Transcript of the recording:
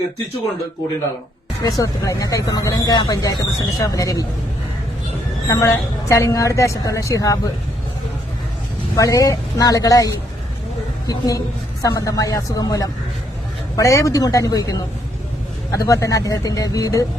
എത്തിച്ചുകൊണ്ട് കൂടെ ഉണ്ടാകണം. പ്രിയ സുഹൃത്തുക്കളെ, ഞാൻ കയ്പമംഗലം ഗ്രാമപഞ്ചായത്ത് പ്രസിഡന്റ് ശോഭന രവി. നമ്മുടെ ചളിങ്ങാട് ദേശത്തുള്ള ഷിഹാബ് വളരെ നാളുകളായി കിഡ്നി സംബന്ധമായ അസുഖം മൂലം വളരെ ബുദ്ധിമുട്ട് അനുഭവിക്കുന്നു. അതുപോലെ തന്നെ അദ്ദേഹത്തിന്റെ വീട്